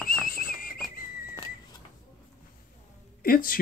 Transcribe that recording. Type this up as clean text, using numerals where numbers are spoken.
It's